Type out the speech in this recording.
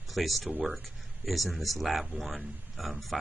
place to work is in this lab1 file.